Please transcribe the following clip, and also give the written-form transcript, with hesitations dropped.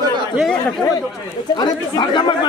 अरे।